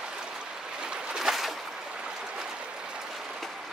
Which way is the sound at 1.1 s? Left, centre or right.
Centre.